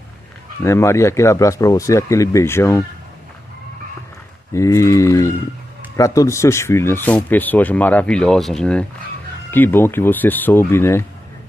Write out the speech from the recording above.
Né, Maria, aquele abraço para você, aquele beijão. E para todos os seus filhos, né? São pessoas maravilhosas, né? Que bom que você soube, né?